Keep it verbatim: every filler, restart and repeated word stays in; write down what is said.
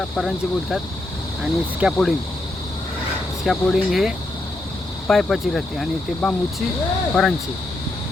परांची बोलतात आणि स्कॅपोर्डिंग स्कॅपोर्डिंग हे पायपाची राहते आणि ते बांबूची परांची.